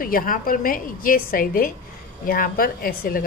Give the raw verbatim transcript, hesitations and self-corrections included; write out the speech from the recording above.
तो यहाँ पर मैं ये साइड है यहाँ पर ऐसे लगा।